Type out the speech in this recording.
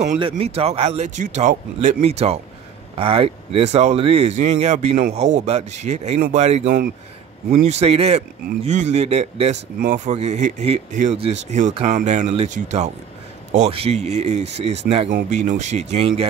Gonna let me talk. I let you talk. Let me talk. All right? That's all it is. You ain't gotta be no hoe about the shit. Ain't nobody gonna... When you say that, usually that's motherfucker, he'll calm down and let you talk. Or she, it's not gonna be no shit. You ain't got.